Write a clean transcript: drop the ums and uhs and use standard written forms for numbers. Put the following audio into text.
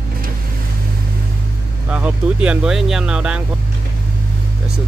Và hợp túi tiền với anh em nào đang có để sử.